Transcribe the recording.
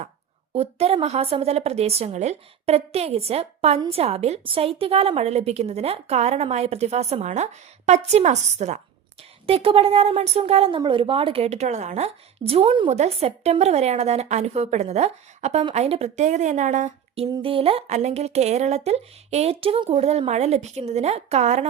ഉത്തര മഹാസമതല പ്രദേശങ്ങളിൽ, പ്രത്യേകിച്ച് പഞ്ചാബിൽ ശൈത്യകാല മഴ ലഭിക്കുന്നതിന് കാരണമായ പ്രതിഭാസമാണ് പശ്ചിമാസ്വസ്ഥത. തെക്ക് പടിഞ്ഞാറൻ മൺസൂൺ കാലം നമ്മൾ ഒരുപാട് കേട്ടിട്ടുള്ളതാണ്. ജൂൺ മുതൽ സെപ്റ്റംബർ വരെയാണ് അത് അനുഭവപ്പെടുന്നത്. അപ്പം അതിന്റെ പ്രത്യേകത എന്നാണ്? ഇന്ത്യയിൽ അല്ലെങ്കിൽ കേരളത്തിൽ ഏറ്റവും കൂടുതൽ മഴ ലഭിക്കുന്നതിന് കാരണം.